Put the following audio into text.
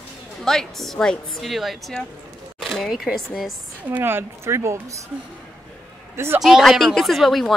Lights. Lights. You do lights, yeah. Merry Christmas. Oh my god, 3 bulbs. This is all I ever wanted. Dude, I think this is what we